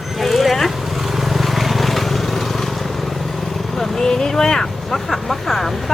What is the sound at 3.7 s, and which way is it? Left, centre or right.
Speech, centre.